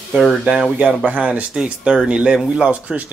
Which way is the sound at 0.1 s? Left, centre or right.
Centre.